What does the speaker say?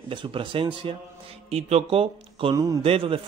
De su presencia y tocó con un dedo de